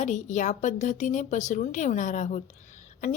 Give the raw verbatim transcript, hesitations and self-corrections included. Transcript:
या पद्धतीने पसरून ठेवणार आहोत. आणि.